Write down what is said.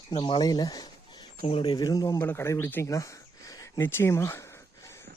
இந்த மலையில் உங்களுடைய விருந்தோம்பலை கடைபிடிச்சிங்கன்னா நிச்சயமாக.